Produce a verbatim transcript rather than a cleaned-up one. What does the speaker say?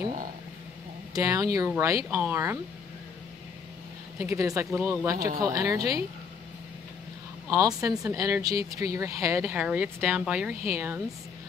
Down your right arm. Think of it as like little electrical energy. I'll send some energy through your head. Harriet's down by your hands.